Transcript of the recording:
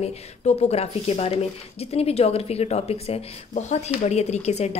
में, टोपोग्राफी के बारे में, जितनी भी ज्योग्राफी के टॉपिक्स हैं बहुत ही बढ़िया तरीके से।